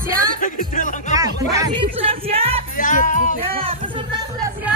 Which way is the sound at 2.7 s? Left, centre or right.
Left.